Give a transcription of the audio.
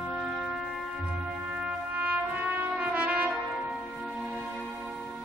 (no speech)